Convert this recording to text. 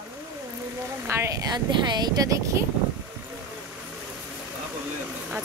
আর হ্যাঁ, এইটা দেখি।